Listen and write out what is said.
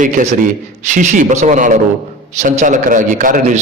ಕೇಸರಿ ಶಿಶಿ ಬಸವನಾಳರು ಸಂಚಾಲಕರಾಗಿ ಕಾರ್ಯನಿರ್ವಹಿಸಿ.